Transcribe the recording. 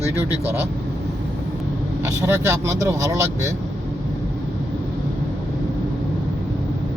ভিডিওটি করা। আশা রাখি আপনাদেরও ভালো লাগবে।